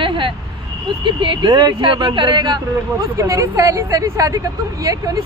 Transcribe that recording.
है, उसकी बेटी से भी शादी करेगा, उसकी मेरी सहेली से भी शादी कर। तुम ये क्यों नहीं?